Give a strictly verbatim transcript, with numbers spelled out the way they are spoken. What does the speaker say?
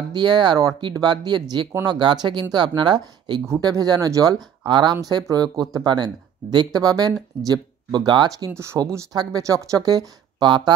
দিয়ে আর অর্কিড বাদ দিয়ে যে কোনো গাছে কিন্তু আপনারা এই ঘুঁটে ভেজানো জল আরামসে প্রয়োগ করতে পারেন। দেখতে পাবেন যে গাছ কিন্তু সবুজ থাকবে চকচকে, পাতা।